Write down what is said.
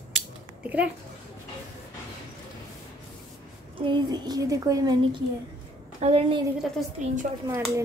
दिख रहा है? ये देखो, ये मैंने किया है। अगर नहीं दिख रहा तो स्क्रीनशॉट मार लेना।